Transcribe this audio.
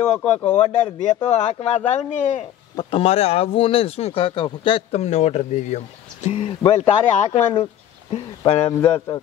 એવો કોક ઓર્ડર દેતો હાંકવા જાવ ને. પણ તમારે આવવું નહીં શું કાકા, હું ક્યાં તમને ઓર્ડર દેવી એમ? બોલ, તારે હાંકવાનું પણ આમ જો.